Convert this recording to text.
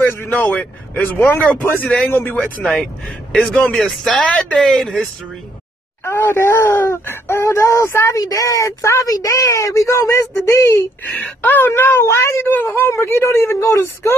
As we know it. There's one girl pussy that ain't gonna be wet tonight. It's gonna be a sad day in history. Oh no, oh no, Savi dead, Savi dead. We gonna miss the D. Oh no, why is he doing homework? He don't even go to school.